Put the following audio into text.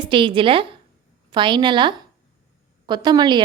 ஸ்டேஜில் ஃபைனலாக கொத்தமல்லி.